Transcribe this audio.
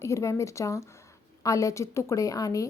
हिरव्या मिरच्या, आल्याचे तुकडे आणि.